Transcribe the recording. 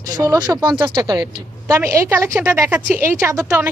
1650 টাকা রেট। তো আমি এই কালেকশনটা দেখাচ্ছি। এই চাদরটা অনেক।